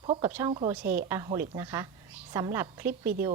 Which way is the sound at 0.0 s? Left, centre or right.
Centre.